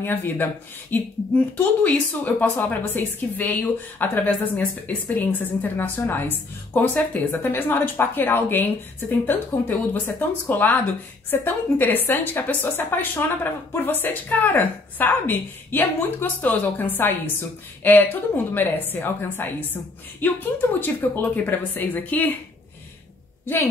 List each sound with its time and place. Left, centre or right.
0.0 s speech: left
23.4 s speech: left